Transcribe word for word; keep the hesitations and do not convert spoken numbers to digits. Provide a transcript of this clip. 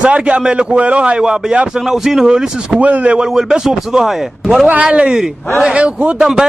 Saarkii ameele kuweelohay waa bayaabsagna usiin hoolis iskuwadle walwalba suubsado haye. War waxaa la yidhi wixii kuu dambeeya.